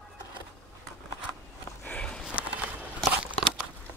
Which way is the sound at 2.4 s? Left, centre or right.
Right.